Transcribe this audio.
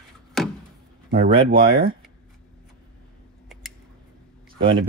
My red wire is going to